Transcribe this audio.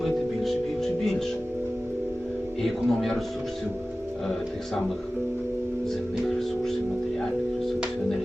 Більше, більше, більше. І економія ресурсів, тих самих земних ресурсів, матеріальних ресурсів, енергетичних.